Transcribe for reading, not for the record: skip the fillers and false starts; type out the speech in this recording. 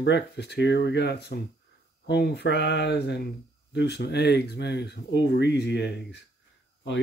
Breakfast here. We got some home fries and do some eggs, maybe some OverEZ eggs.